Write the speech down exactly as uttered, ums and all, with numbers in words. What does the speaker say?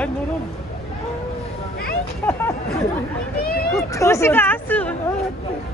खुसीको आँसु।